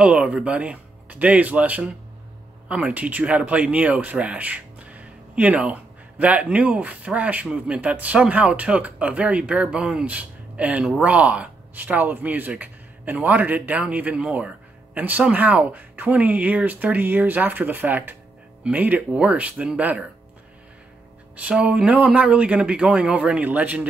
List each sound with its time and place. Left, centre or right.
0.0 s speech: right
21.4 s speech: right